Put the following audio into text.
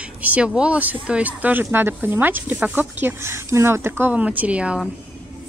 Все волосы, то есть тоже надо понимать при покупке именно вот такого материала.